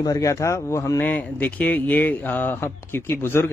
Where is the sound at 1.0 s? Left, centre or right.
Left.